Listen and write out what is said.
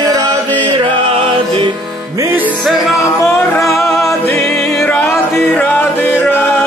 Radi, radi, mi se vamo radi, radi, radi, radi.